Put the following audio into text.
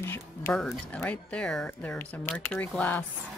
Birds. And right there, there's a mercury glass.